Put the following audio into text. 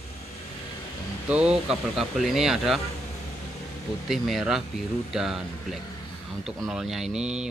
Untuk kabel-kabel ini ada putih, merah, biru, dan black. Nah, untuk nolnya ini